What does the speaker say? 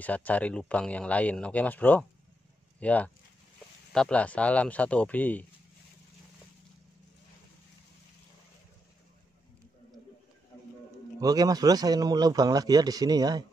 Bisa cari lubang yang lain. Oke Mas Bro ya, tetaplah salam satu hobi. Oke Mas Bro, saya nemu lubang lagi ya di sini ya.